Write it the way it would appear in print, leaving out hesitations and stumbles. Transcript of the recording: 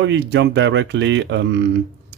We jump directly.